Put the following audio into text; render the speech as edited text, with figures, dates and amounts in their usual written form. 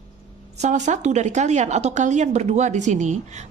Salah satu dari kalian atau kalian berdua di sini.